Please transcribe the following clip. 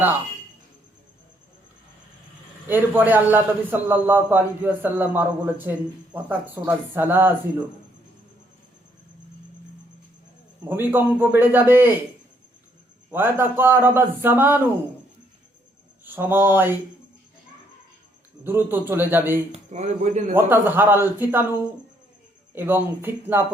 এরপরে আল্লাহ নবী সাল্লাল্লাহু আলাইহি ওয়াসাল্লাম আরো বলেছেন, ওয়াতাকসুরাজ জালাজিলু, ভূমিকম্প বেড়ে যাবে। ওয়াতাকারাবাজ জামানু, সময় দ্রুত চলে যাবে। ওয়াতাজহারাল ফিতানু, এবং ফিতনা।